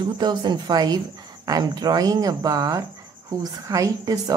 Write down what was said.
2005, I am drawing a bar whose height is